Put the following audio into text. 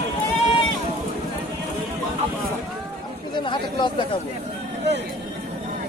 হাটে ক্লাস দেখাবো।